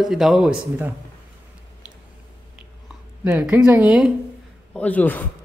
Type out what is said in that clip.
나오고 있습니다. 네, 굉장히 아주.